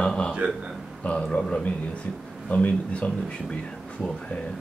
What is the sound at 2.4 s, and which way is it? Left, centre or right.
A man's voice, left.